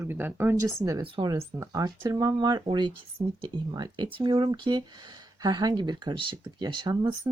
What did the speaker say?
Örgüden öncesinde ve sonrasında arttırmam var. Orayı kesinlikle ihmal etmiyorum ki herhangi bir karışıklık yaşanmasın.